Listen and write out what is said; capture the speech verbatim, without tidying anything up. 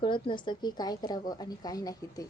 कळत नसतं की काय करावं आणि काय नाही ते.